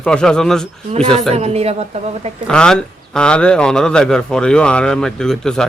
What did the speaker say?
প্রশাসনের বিচার চাই। নিরাপত্তা পাবো। আর ওনারা যাইবার পরেও আর মারধর করতে চাই।